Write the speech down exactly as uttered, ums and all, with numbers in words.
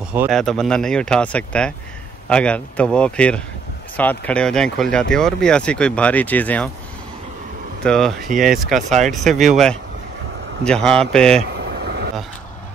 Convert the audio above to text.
बहुत है तो बंदा नहीं उठा सकता है अगर, तो वो फिर साथ खड़े हो जाएं, खुल जाती है। और भी ऐसी कोई भारी चीज़ें हो तो ये इसका साइड से व्यू है जहाँ पे।